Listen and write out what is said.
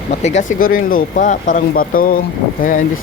Matigas siguro yung lupa, parang bato. Kaya hindi.